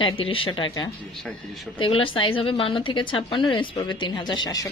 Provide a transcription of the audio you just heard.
3700 টাকা। জি, 3700 টাকা। তো এগুলোর সাইজ হবে 52 থেকে 56, রেঞ্জ পড়বে 3700।